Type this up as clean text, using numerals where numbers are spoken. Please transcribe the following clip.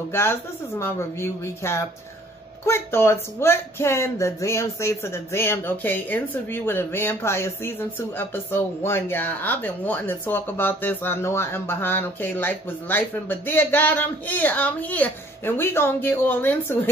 Guys, this is my review recap. Quick thoughts. What can the damned say to the damned? Okay, Interview with a Vampire, Season 2, Episode 1, y'all. I've been wanting to talk about this. I know I am behind, okay? Life was lifing, but dear God, I'm here. I'm here. And we gonna get all into